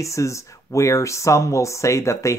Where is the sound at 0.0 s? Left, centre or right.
Left.